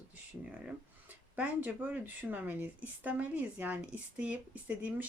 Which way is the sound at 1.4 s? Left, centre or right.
Right.